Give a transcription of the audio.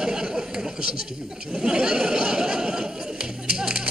Moccasins to you, too.